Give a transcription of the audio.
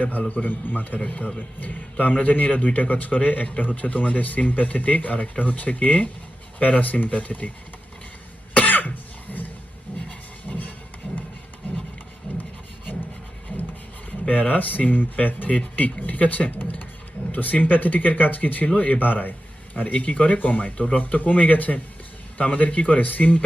ভালো করে মাথায় রাখতে হবে। তো আমরা জানি এরা দুইটা কাজ করে, একটা হচ্ছে তোমাদের সিম্প্যাথেটিক আর একটা হচ্ছে কি প্যারাসিম্প্যাথেটিক। প্যারাসিম্প্যাথেটিক, ঠিক আছে। তো সিম্প্যাথেটিকের কাজ কি ছিল? এ বাড়ায়, আর এ কি করে? কমায়। তো রক্ত কমে গেছে, তো আমাদের কি করে?